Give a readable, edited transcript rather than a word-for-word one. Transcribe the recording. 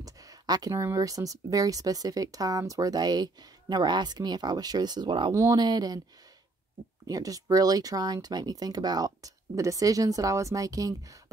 I can remember some very specific times where they were asking me if I was sure this is what I wanted, and just really trying to make me think about the decisions that I was making.